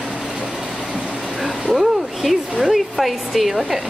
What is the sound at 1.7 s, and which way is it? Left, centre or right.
Speech, centre.